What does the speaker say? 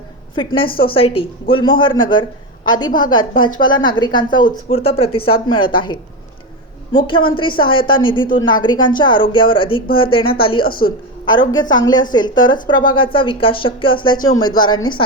Fitness society, Gulmohar Nagar आदी भागात भाजपाला नागरिकांचा उत्स्फूर्त प्रतिसाद मिळत आहे. मुख्यमंत्री सहायता निधीतून नागरिकांच्या आरोग्यावर अधिक भर देण्यात आली असून आरोग्य चांगले असेल तरच प्रभागाचा विकास शक्य असल्याचे उमेदवारांनी सांगितले.